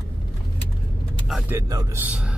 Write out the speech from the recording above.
I did notice.